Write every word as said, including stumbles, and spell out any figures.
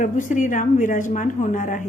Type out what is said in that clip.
प्रभू श्रीराम विराजमान होणार आहे.